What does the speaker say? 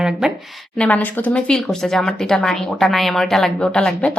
রাখবেন, মানে মানুষ প্রথমে ফিল করছে যে আমার তো এটা নাই, ওটা নাই, আমার এটা লাগবে, ওটা লাগবে।